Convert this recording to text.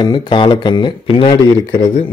கன்று காலக்கன்று, பின்னாடி இருக்கிறது.